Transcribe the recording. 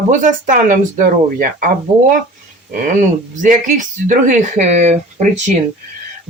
Або за станом здоров'я, або, ну, з якихось других причин.